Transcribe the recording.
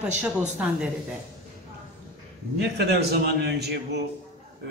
Paşa Bostandere'de. Ne kadar zaman önce bu